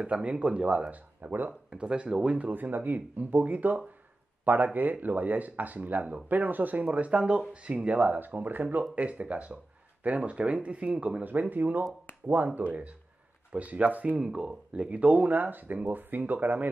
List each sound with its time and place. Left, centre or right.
0.0 s speech: right
8.9 s speech: right